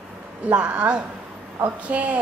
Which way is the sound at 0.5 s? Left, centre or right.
Right.